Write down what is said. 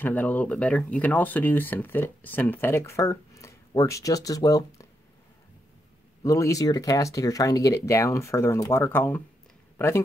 Of that a little bit better. You can also do synthetic fur. Works just as well. A little easier to cast if you're trying to get it down further in the water column. But I think